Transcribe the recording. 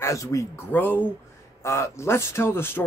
As we grow, let's tell the story.